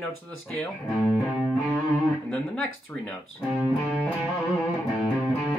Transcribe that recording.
Notes of the scale, and then the next three notes.